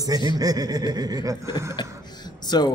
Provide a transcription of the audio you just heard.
So.